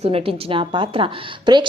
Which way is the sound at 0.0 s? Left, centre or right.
Right.